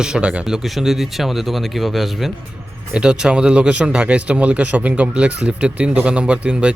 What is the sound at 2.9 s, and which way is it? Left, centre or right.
Speech, centre.